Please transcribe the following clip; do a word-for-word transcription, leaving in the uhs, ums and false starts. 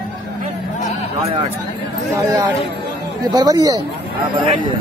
साढ़े आठ। साढ़े आठ। ये बरबरी है? हाँ, बरबरी है।